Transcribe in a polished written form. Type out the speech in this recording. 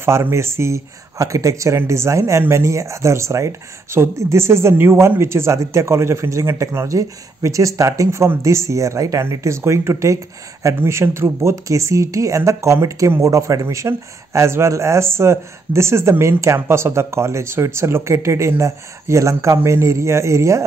Pharmacy, Architecture and Design, and many others, right? So this is the new one, which is Aditya College of Engineering and Technology, which is starting from this year, right? And it is going to take admission through both KCET and the COMEDK mode of admission, as well as this is the main campus of the college. So it's located in Yelahanka main area.